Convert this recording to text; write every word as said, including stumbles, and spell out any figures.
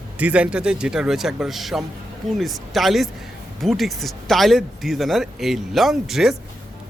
ডিজাইনটা যে যেটা রয়েছে একবার সম্পূর্ণ স্টাইলিশ বুটিক্স স্টাইলের ডিজাইনার এই লং ড্রেস।